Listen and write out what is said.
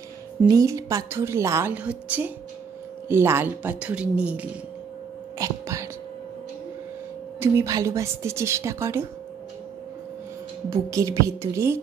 নীল পাথর লাল হচ্ছে, লাল পাথর নীল। একবার তুমি ভালোবাসতে চেষ্টা করো, বুকের ভেতরে।